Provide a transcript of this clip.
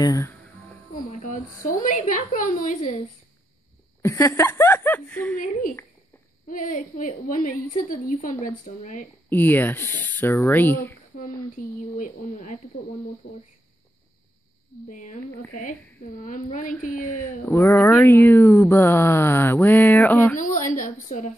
Yeah. Oh my god, so many background noises. So many. Wait, wait, wait, 1 minute. You said that you found redstone, right? Yes, sirree. I'll come to you. Wait, 1 minute. I have to put one more torch. Bam. Okay. Now I'm running to you. Where are you, bud? Where are? And then we'll end the episode.